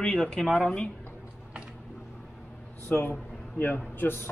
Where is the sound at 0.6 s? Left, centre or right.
Left.